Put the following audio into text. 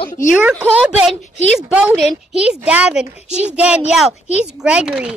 You're Colbin, he's Bowden, he's Davin, she's Danielle, he's Gregory.